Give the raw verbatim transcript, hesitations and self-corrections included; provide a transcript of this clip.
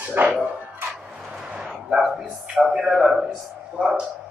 La plus appela la plus quoi?